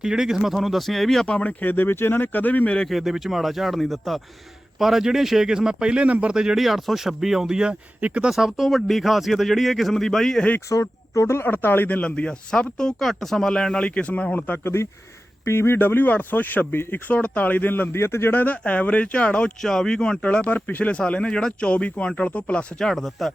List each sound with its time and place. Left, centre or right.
0.0 s a man's voice: centre
1.3 s speech: left
2.9 s a man's voice: centre; by 6.3 s right
6.3 s speech: centre
8.3 s a man's voice: centre
10.7 s speech: left
11.4 s speech: left
12.0 s speech: centre
13.5 s speech: centre
14.6 s speech: left
17.9 s speech: left
18.3 s speech: left
22.8 s a man's voice: centre